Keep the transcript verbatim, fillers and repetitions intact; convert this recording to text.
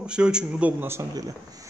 Все очень удобно на самом деле.